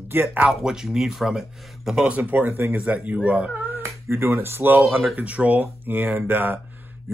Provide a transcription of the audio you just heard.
Get out what you need from it. The most important thing is that you're doing it slow, under control, and you're